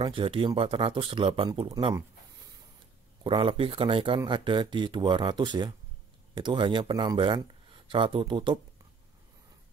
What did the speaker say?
Jadi 486. Kurang lebih kenaikan ada di 200 ya. Itu hanya penambahan satu tutup.